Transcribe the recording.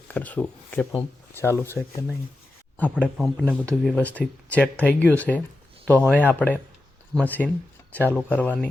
કરશું કે પંપ ચાલુ છે કે નહીં. આપણે પંપને બધું વ્યવસ્થિત ચેક થઈ ગયું છે, તો હવે આપણે મશીન ચાલુ કરવાની.